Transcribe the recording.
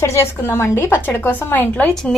పచ్చడి చేసుకుందామండి. పచ్చడి కోసం మా ఇంట్లో ఈ చిన్ని